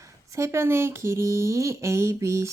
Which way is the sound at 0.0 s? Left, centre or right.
Right.